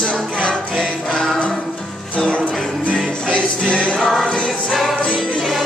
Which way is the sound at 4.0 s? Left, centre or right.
Centre.